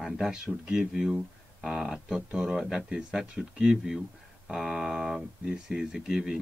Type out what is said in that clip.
And that should give you a total, that is, that should give you, this is giving.